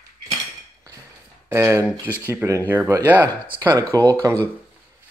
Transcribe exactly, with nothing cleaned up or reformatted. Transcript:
And just keep it in here. But yeah, it's kinda cool. Comes with